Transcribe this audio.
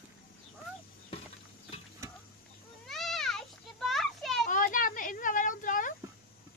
نه، اشتباه شد. نه، نه، این رو برام دارم.